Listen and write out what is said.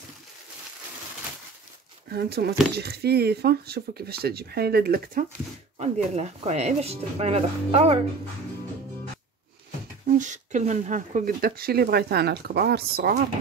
هانتوما تجي خفيفة، شوفوا كيفاش تجي بحال الا دلكتها. غندير لها هكايا باش تعطينا داك الطوع، نشكل منها هكا قد داكشي اللي بغيت أنا، الكبار الصغار.